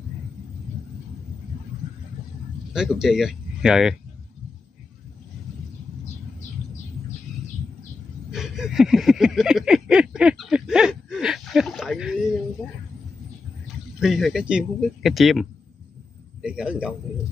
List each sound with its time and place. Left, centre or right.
2.7 s speech: centre
8.3 s a sound: centre
13.9 s speech: centre
16.4 s speech: centre